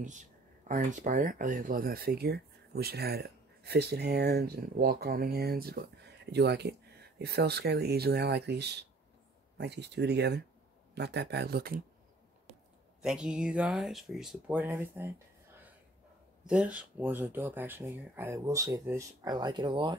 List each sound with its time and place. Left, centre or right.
0.0 s speech: right
13.0 s speech: centre
16.4 s speech: centre